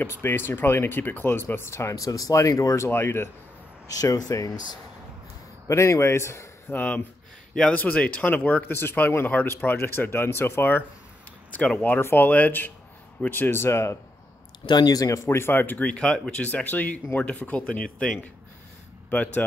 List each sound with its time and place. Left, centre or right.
0.0 s speech: left
2.9 s speech: left
3.8 s speech: left
5.7 s speech: left
6.7 s speech: left
11.5 s speech: centre
11.8 s speech: left
14.7 s speech: left
15.2 s speech: left
19.0 s speech: left